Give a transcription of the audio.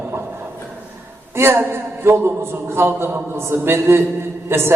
Yapmak. Diğer yolumuzun kaldırılması belli eser.